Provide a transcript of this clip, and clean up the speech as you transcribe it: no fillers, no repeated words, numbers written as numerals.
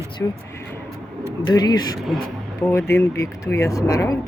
Цю доріжку по один бік туя смарагд.